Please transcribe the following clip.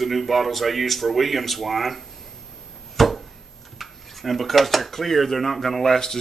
The new bottles I use for Williams wine. And because they're clear, they're not going to last as